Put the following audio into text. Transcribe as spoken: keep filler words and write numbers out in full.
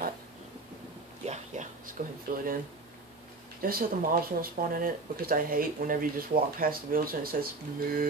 Yeah, yeah, let's go ahead and fill it in. Just so the mobs won't spawn in it, because I hate whenever you just walk past the village and it says bleh.